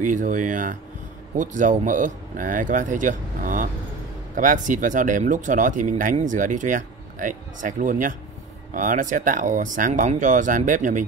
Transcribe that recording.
Rồi hút dầu mỡ. Đấy, các bác thấy chưa? Đó. Các bác xịt vào sau để một lúc, sau đó thì mình đánh rửa đi cho em. Đấy, sạch luôn nhá. Đó, nó sẽ tạo sáng bóng cho gian bếp nhà mình.